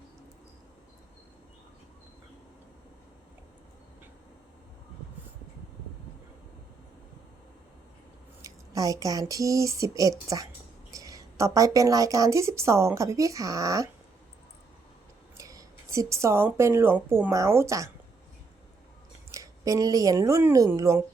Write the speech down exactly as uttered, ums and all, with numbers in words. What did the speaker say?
รายการที่สิบเอ็ดจ้ะ ต่อไปเป็นรายการที่สิบสองค่ะพี่ๆขา สิบสองเป็นหลวงปู่เมาส์จ้ะ เป็นเหรียญรุ่นหนึ่งหลวง